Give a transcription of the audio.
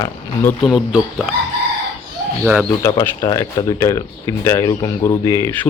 নতুন উদ্যোক্তা, যারা দুটা পাঁচটা একটা দুইটা তিনটা এরকম গরু দিয়ে শুরু।